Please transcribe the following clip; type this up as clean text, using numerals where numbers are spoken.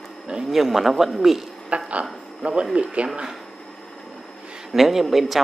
Đấy, nhưng mà nó vẫn bị tắc ẩm, nó vẫn bị kém lạnh. Nếu như bên trong.